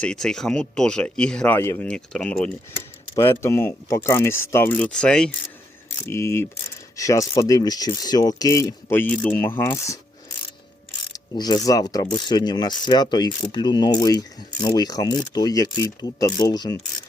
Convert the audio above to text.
І цей хомут тоже играє в некотором роде. Поэтому пока ставлю цей і зараз подивлюсь, чи все окей. Поїду в магаз уже завтра, бо сьогодні в нас свято, і куплю новий хомут, той, який тут должен.